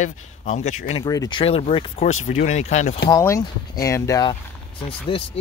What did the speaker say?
Got your integrated trailer brake, of course, if you're doing any kind of hauling. And since this